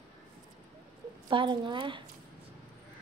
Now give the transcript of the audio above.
பாருங்கள்.